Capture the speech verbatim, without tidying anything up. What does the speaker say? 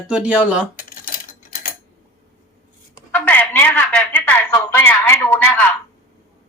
ตัวเดียวเหรอ ก็แบบเนี้ยค่ะ แบบที่ต่ายส่งตัวอย่างให้ดูเนี่ยค่ะ